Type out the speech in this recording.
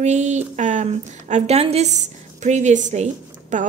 I've done this previously, but